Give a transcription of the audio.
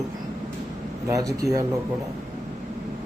రాజకీయాల్లో కూడా.